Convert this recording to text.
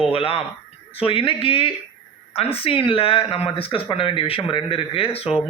போகலாம். ஸோ இன்னைக்கு அன்சீனில் நம்ம டிஸ்கஸ் பண்ண வேண்டிய விஷயம் ரெண்டு இருக்குது. ஸோ.